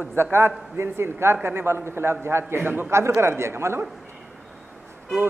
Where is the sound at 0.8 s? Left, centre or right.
Right.